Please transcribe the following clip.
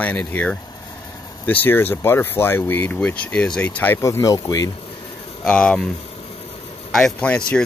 Planted here. This here is a butterflyweed, which is a type of milkweed. I have plants here